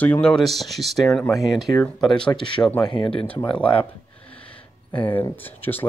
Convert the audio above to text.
So you'll notice she's staring at my hand here, but I just like to shove my hand into my lap and just let